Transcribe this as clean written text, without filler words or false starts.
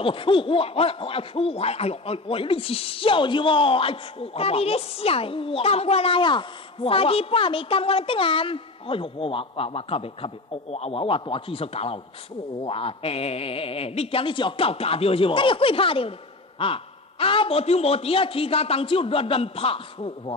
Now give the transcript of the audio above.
我哎呦，我你是笑是无？哎，佮你咧笑的，甘愿啊哟，三更半暝甘愿转来。哎呦，我较袂，我大气煞咬落去，哇！欸，你今日是予狗咬著是无？佮你鬼拍著咧！啊，无张无甜啊，起家动手乱乱拍，哇！